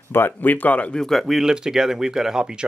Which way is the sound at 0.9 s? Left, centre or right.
Centre.